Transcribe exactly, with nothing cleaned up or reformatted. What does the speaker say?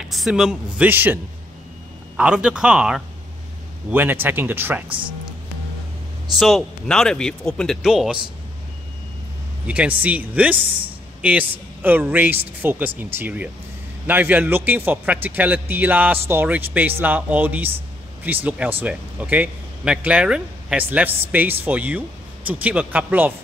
Maximum vision out of the car when attacking the tracks. So now that we've opened the doors, you can see this is a raised Focus interior. Now, if you're looking for practicality lah, storage space lah, all these, please look elsewhere, okay? McLaren has left space for you to keep a couple of